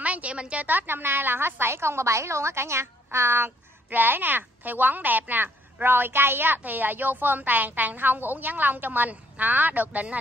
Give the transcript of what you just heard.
Mấy anh chị mình chơi Tết năm nay là hết sảy con bà bảy luôn á cả nhà. Rễ nè thì quấn đẹp nè, rồi cây á thì vô phơm tàn, tàn thông của uống dáng lông cho mình. Đó, được định hình.